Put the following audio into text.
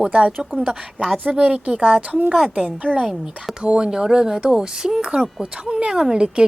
보다 조금 더 라즈베리기가 첨가된 컬러입니다. 더운 여름에도 싱그럽고 청량함을 느낄